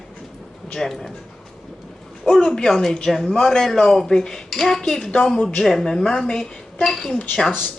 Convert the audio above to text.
Dżemem. Ulubiony dżem morelowy, jaki w domu dżem mamy, takim ciastem.